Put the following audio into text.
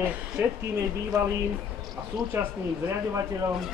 Všetkým jej bývalým a súčasným zriaďovateľom.